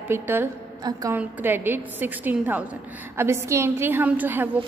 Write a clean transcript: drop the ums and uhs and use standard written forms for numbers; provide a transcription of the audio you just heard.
Capital account credit 16,000। अब इसकी entry हम जो है वो।